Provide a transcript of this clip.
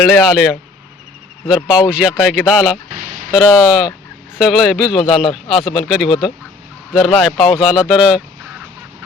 लय आले. जर पाऊस एकाएकीत आला तर सगळं हे भिजून जाणार, असं पण कधी होतं. जर नाही पाऊस आला तर.